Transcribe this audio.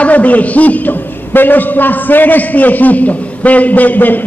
De Egipto, de los placeres de Egipto, de